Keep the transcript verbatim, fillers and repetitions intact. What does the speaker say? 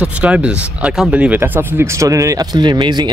Subscribers. I can't believe it. That's absolutely extraordinary, absolutely amazing.